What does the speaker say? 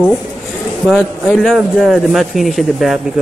But I love the matte finish at the back because